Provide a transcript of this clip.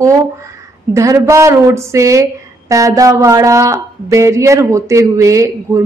को धरबा रोड से पैदावाड़ा बैरियर होते हुए।